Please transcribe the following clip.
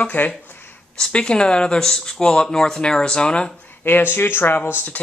Okay. Speaking of that other school up north in Arizona, ASU travels to